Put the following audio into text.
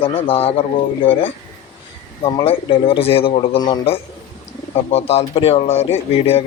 തന്നെ നാഗർകോവിൽ വരെ നമ്മൾ ഡെലിവറി ചെയ്ത് കൊടുക്കുന്നുണ്ട്. അപ്പോൾ താല്പര്യമുള്ളവർ വീഡിയോ.